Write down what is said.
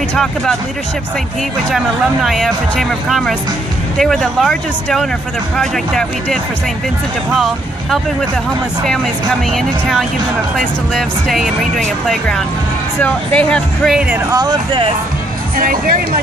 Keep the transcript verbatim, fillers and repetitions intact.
We talk about Leadership Saint Pete, which I'm an alumni of for Chamber of Commerce. They were the largest donor for the project that we did for Saint Vincent de Paul, helping with the homeless families coming into town, giving them a place to live, stay, and redoing a playground. So they have created all of this, and I very much